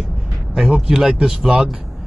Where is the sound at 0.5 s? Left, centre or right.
Centre.